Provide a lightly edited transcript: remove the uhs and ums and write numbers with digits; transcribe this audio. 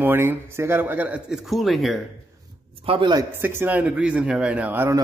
Morning. See, I got. It's cool in here. It's probably like 69 degrees in here right now. I don't know.